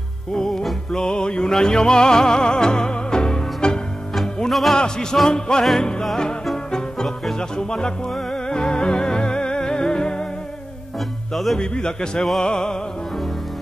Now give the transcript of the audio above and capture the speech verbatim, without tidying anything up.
Cumplo hoy un año más, uno más y son cuarenta, los que ya suman la cuenta de mi vida que se va.